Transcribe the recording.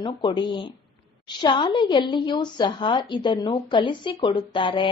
ಕೊಡಿ. ಶಾಲೆಯಲ್ಲಿಯೂ ಸಹ ಇದನ್ನು ಕಲಿಸಿಕೊಡುತ್ತಾರೆ.